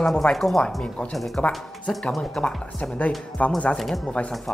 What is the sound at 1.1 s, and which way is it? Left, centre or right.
A woman's voice, centre.